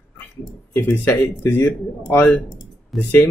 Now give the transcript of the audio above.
If we set it to 0, all the same.